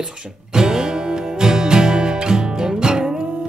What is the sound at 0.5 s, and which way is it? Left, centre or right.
Music, centre.